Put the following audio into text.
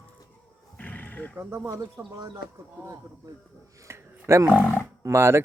एखादा मालक सांभाळायला नाद करतो, नाही करत नाही. नाही, मालक.